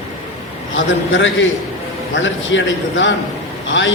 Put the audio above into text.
அதன் பிறகு வளர்ச்சியடைந்துதான்.